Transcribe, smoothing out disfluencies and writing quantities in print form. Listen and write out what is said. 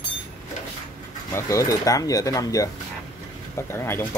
Mở cửa từ 8 giờ tới 5 giờ tất cả các ngày trong tuần.